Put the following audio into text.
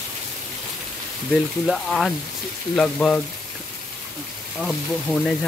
बिल्कुल आज लगभग अब होने जा।